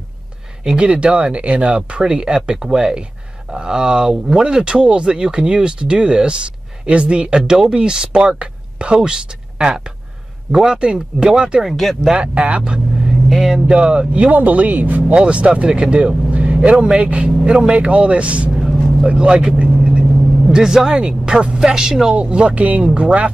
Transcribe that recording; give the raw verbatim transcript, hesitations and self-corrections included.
And get it done in a pretty epic way. Uh, one of the tools that you can use to do this is the Adobe Spark Post app. Go out there and go out there and get that app, and uh, you won't believe all the stuff that it can do. It'll make it'll make all this like designing professional looking graphic.